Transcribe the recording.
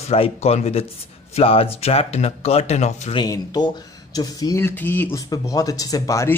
Ripe corn with its flowers draped in a curtain of rain. तो जो field थी उस पर बहुत अच्छे से बारिश।